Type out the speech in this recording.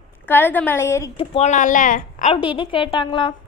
கழுதை மேலே ஏறிக்கிட்டு போகலாம்ல அப்படின்னு கேட்டாங்களாம்.